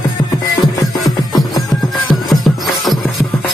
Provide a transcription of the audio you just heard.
(no speech)